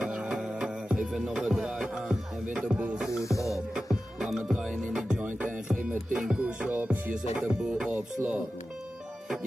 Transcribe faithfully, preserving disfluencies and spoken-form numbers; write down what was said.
Geef het nog een draai aan en wint de boel goed op. Laat me draaien in die joint en geef me tien push-ups. Je zet de boel op slot.